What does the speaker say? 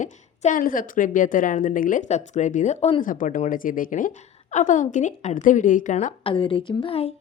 Channel subscribe ചെയ്യാത്തവരാണെന്നുണ്ടെങ്കിൽ subscribe ചെയ്ത് ഒന്ന് സപ്പോർട്ടും കൂടെ ചെയ്തേക്കണേ. അപ്പോൾ നമുക്കിനി അടുത്ത വീഡിയോയിൽ കാണാം. അതുവരേക്കും ബൈ.